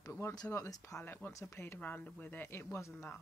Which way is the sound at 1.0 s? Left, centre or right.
Left.